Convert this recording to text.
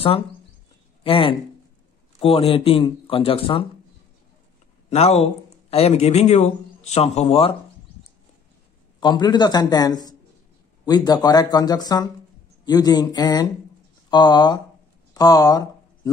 And coordinating conjunction. Now I am giving you some homework. Complete the sentence with the correct conjunction using and, or, for.